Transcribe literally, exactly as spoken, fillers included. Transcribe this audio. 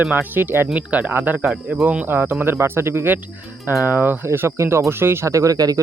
Marksheet, admit card, আধার card এবং তোমাদের birth certificate, এসব কিন্তু অবশ্যই সাথে করে ক্যারি।